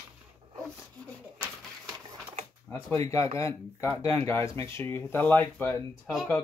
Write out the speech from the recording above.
That's what he got done, guys. Make sure you hit that like button. Tell